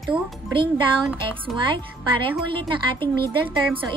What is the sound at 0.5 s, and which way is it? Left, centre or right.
A woman's voice, centre.